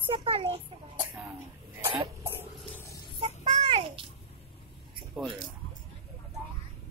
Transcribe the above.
Sepol ya, sepol. Nah, ini ya. Sepol. Sepul.